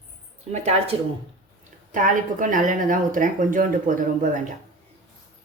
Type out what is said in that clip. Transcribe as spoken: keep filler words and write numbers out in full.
நம்ம தாளிச்சிருவோம். தாளிப்புக்கும் நல்லெண்ணெய் தான் ஊற்றுறேன். கொஞ்சோண்டு போதும், ரொம்ப வேண்டாம்.